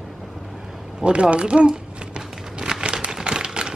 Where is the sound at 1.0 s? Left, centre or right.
Right.